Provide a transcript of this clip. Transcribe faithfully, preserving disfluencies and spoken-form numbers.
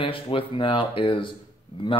Finished with now is